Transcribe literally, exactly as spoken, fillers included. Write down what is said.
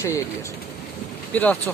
Şey eləyir. Biraz çox.